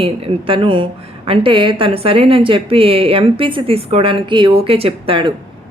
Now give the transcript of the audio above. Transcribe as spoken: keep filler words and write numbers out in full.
తను అంటే తను సరేనని చెప్పి ఎంపీసీ తీసుకోవడానికి ఓకే చెప్తాడు.